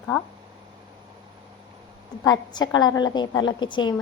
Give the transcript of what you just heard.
പച്ച കളറുള്ള പേപ്പറിലൊക്കെ ചെയ്യുമ്പോൾ.